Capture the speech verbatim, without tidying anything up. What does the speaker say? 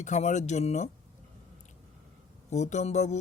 খামারের জন্য গৌতমবাবু।